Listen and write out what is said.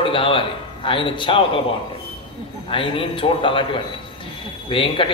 కావాలి. ఆయన చావతల బాగుంటాడు, ఆయన ఏం చూడటం అలాంటి వాడిని.